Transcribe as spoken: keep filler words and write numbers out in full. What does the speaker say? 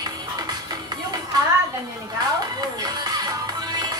Yung ah, ganyan ikaw? Oo.